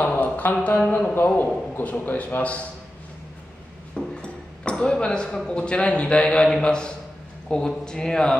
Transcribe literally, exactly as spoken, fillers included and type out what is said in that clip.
は簡単なのかをご紹介します。例えばですが、こちらに荷台があります。こっちには。